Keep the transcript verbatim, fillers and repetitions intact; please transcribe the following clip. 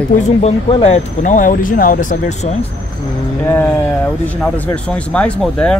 Pus um banco elétrico, não é original dessas versões, hum. É original das versões mais modernas.